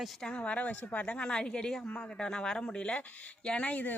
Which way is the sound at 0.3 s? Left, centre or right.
Left.